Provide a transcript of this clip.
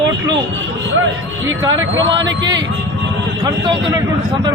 కోట్లు ఈ కార్యక్రమానికి ఖర్చు అవుతున్నటువంటి.